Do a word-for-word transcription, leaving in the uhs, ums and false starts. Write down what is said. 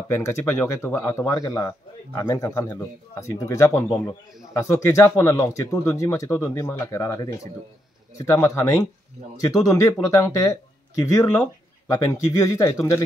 Pen kachi pa yoke to atowar ke la amen kang than hello asin tu ke Japon bom lo aso ke Japon along chitu dunji ma chitu dundi ma la ke ra re ding sidu sita ma thaneng chitu dundi pulotang te kivir lo la pen kivir ji ta itum.